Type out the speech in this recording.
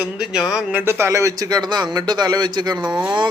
എന്ത് ഞാൻ അങ്ങോട്ട് തല വെച്ച് കിടന്ന് അങ്ങോട്ട് തല വെച്ച് കിടന്ന്.